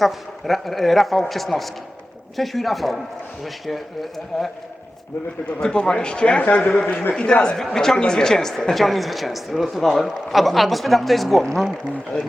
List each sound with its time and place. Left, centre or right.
0.0 s speech: centre
5.5 s a woman's voice: centre